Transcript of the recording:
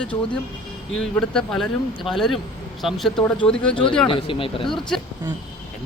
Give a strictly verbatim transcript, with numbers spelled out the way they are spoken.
ചോദ്യം ഈ ഇവിടുത്തെ പലരും പലരും സംശയത്തോടെ ചോദിക്കുന്ന ചോദ്യമാണ്. രഹസ്യമായി പറയാം. തീർച്ചയായും.